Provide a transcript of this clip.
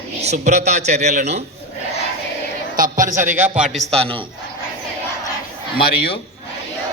శుభ్రతా చర్యలను తప్పనిసరిగా పాటిస్తాను మరియు.